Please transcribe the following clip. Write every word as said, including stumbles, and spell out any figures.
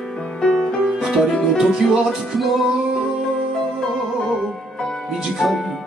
二人の時は熱くも短い。